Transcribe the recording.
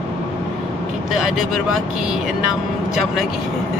Kita ada berbaki 6 jam lagi.